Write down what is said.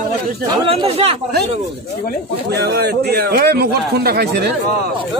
এই মুখত খুন্দা খাইছে রে।